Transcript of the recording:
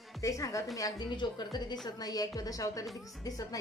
ते सांगा तुम्ही. अगदी मी जोकर तरी दिसत नाहीये किंवा दशावतारी दिसत नाही.